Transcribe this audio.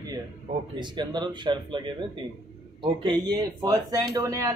है। ओके। इसके अंदर शेल्फ लगे हुए 3। ओके, ये फर्स्ट हैंड होने वाला।